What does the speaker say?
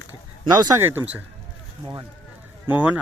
नाव सांगा तुमचं. मोहन. मोहन.